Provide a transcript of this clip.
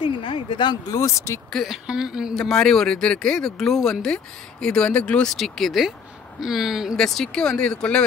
பார்த்தீங்கன்னா இதுதான் clue stick. இந்த மாதிரி ஒரு இது இருக்குது. இது க்ளூ வந்து, இது வந்து க்ளூ ஸ்டிக். இது இந்த ஸ்டிக்கை வந்து இதுக்குள்ளே.